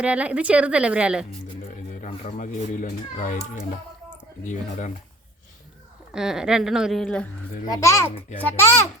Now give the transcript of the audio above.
ബ്രാല ഇത് ചെറുതല്ലേ ബ്രാല്? ഇതിന്റെ ഇത് രണ്ടര മതി 1 കിലോന് വായിട്ട് വേണ്ട, ജീവനോടെ വേണ്ട. രണ്ടെണ്ണം 1 കിലോ. ഇതൊരു കിലോ കിട്ടിയാൽ.